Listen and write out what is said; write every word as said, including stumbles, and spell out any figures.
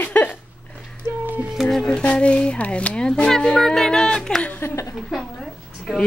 Get everybody. Hi, Amanda. Happy birthday, Duck.